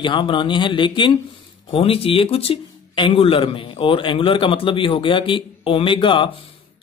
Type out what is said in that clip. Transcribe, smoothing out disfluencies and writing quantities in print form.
यहां बनानी है, लेकिन होनी चाहिए कुछ एंगुलर में। और एंगुलर का मतलब ये हो गया कि ओमेगा।